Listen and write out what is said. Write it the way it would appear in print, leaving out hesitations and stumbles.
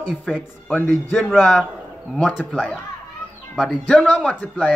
Effect on the general multiplier. But the general multiplier.